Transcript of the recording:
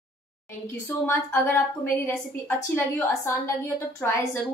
Thank you so much. अगर आपको मेरी रेसिपी अच्छी लगी हो, आसान लगी हो तो ट्राई ज़रूर।